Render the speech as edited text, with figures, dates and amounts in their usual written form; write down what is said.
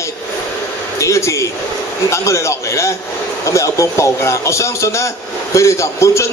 幾個字，咁等佢哋落嚟咧，咁就有公佈㗎啦。我相信咧，佢哋就唔會遵。